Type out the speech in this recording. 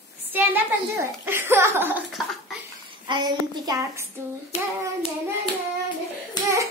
Stand up and do it. Iron pickaxe do na na na na na.